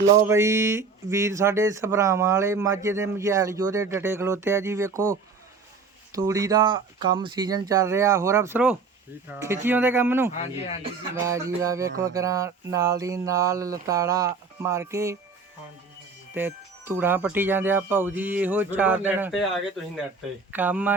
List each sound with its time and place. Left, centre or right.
0.2 s speech: centre
6.1 s speech: centre
16.3 s speech: centre
20.5 s speech: centre